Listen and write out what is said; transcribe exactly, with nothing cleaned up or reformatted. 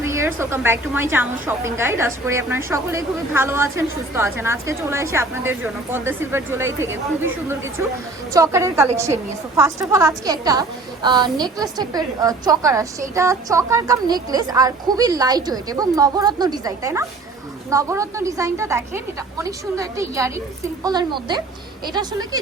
Viewers, welcome back to my channel Shopping Guide. আশা করি আপনারা সকলেই খুবই ভালো আছেন, সুস্থ আছেন। আজকে চলে এসে আপনাদের জন্য পদ্মা সিলভার জুয়েলারি থেকে খুবই সুন্দর কিছু চকারের কালেকশন নিয়ে। So first of all আজকে একটা নেকলেস টাইপের চকার আসছে। এটা চকার কাম নেকলেস আর খুবই লাইট ওয়েট এবং নবরত্ন ডিজাইন, তাই না? নবরত্ন ডিজাইনটা দেখেন, এটা অনেক সুন্দর একটা ইয়ারিং সিম্পলের মধ্যে। এটা আসলে কি।